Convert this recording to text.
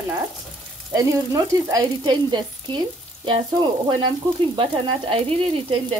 And you'll notice I retain the skin. Yeah, so when I'm cooking butternut, I really retain the